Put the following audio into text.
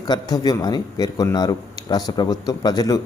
కర్తవ్యం అని పేర్కొన్నారు. రాష్ట్ర ప్రభుత్వం ప్రజలు.